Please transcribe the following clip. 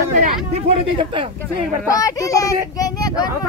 తీ ఫోటో తీ చెప్తా. పోటీ.